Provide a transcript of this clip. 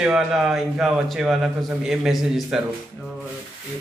వాళ్ళ ఇంకా వచ్చే వాళ్ళ కోసం ఏం మెసేజ్ ఇస్తారు?